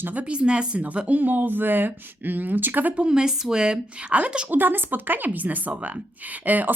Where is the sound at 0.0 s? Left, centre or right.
Right.